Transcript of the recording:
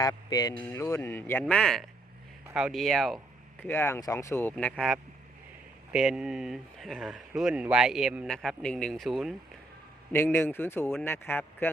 ครับเป็นรุ่นยันมา เพลาเดียวเครื่อง 2 สูบนะครับ เป็น รุ่น YM นะครับ110 1100นะครับเครื่อง